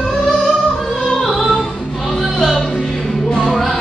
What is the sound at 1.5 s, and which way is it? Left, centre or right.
Music, centre.